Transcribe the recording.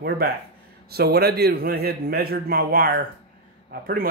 We're back. So what I did was went ahead and measured my wire. I pretty much